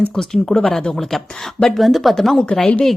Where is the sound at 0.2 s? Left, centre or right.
Centre.